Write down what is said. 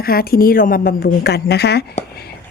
นะคะ ทีนี้เรามาบำรุงกันนะคะ